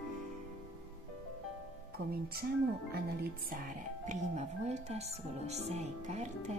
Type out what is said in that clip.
Cominciamo a analizzare prima volta solo 6 carte.